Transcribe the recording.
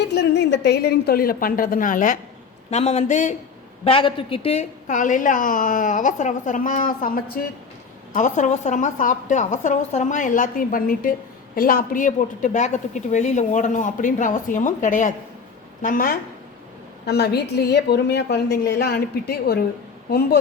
வீட்டிலேருந்து இந்த டெய்லரிங் தொழிலை பண்ணுறதுனால நம்ம வந்து பேகை தூக்கிட்டு காலையில் அவசர அவசரமாக சமைச்சு, அவசர அவசரமாக சாப்பிட்டு, அவசர அவசரமாக எல்லாத்தையும் பண்ணிவிட்டு, எல்லாம் அப்படியே போட்டுட்டு பேக்கை தூக்கிட்டு வெளியில் ஓடணும் அப்படின்ற அவசியமும் கிடையாது. நம்ம நம்ம வீட்லேயே பொறுமையாக குழந்தைங்களையெல்லாம் அனுப்பிட்டு ஒரு 9.